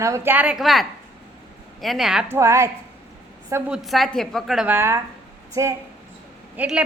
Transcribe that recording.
હવે ક્યારેક વાત એને હાથો હાથ સબૂત સાથે પકડવા છે. એટલે.